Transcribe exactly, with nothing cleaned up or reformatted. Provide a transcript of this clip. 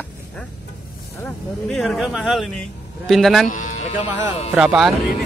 Ini harga mahal ini. Pintenan? Harga mahal. Berapaan? Hari ini.